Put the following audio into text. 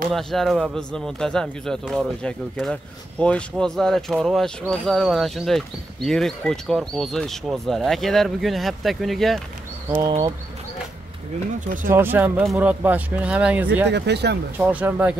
Obunachilari va bizni muntazam kuzatib boruvchi aka ukalar, qo'y ishqibozlari, chorva ishqibozlari va mana shunday yirik qo'chqor qo'zi ishqibozlari. Akalar, bugun hafta kuniga hop, Bugunmi? Chorshanba, Murod Bash kuni hammangizga. Ertaga payshanba. Chorshanba.